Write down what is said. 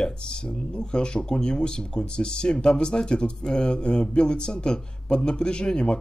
Ну, хорошо, конь e8, конь c7. Там, вы знаете, тут белый центр под напряжением.